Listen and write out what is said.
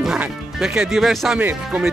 Perché diversamente, come